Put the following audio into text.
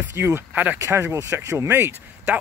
If you had a casual sexual mate, that